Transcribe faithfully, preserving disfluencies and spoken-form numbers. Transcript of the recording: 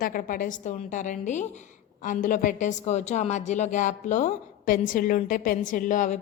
అక్కడ పడేస్తూ ఉంటారండి. అందులో పెట్టేసుకోవచ్చు. ఆ మధ్యలో గ్యాప్లో పెన్సిళ్ళు ఉంటే పెన్సిళ్ళు అవి.